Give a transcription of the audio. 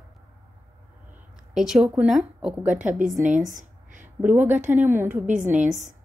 Ekyokuna, okugatta bizinensi. Buli wogatta ne muntu bizinensi.